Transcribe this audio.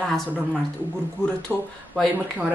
Oo dhan maarata u gurguurato, waayo markii hore.